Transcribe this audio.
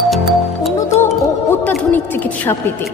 উন্নত ও অত্যাধুনিক চিকিৎসা পেতে।